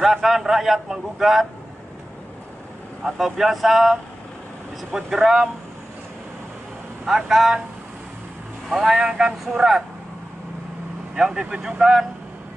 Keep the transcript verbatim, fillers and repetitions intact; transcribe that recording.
Gerakan Rakyat Menggugat atau biasa disebut GERAM akan melayangkan surat yang ditujukan.